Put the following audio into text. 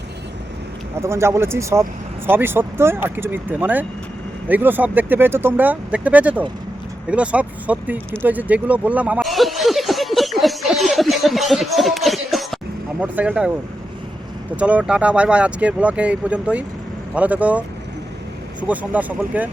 এতক্ষণ যা বলেছি সবই সত্য আর কিছু মিথ্যে। মানে এইগুলো সব দেখতে পেয়েছো তোমরা, দেখতে পেয়েছো তো, এগুলো সব সত্যি। কিন্তু এই যে যেগুলো বললাম আমার আর মোটর সাইকেলটা ওর। তো চলো tata bye bye, আজকের ব্লগে এই পর্যন্তই। ভালো থেকো, শুভ সন্ধ্যা সকলকে।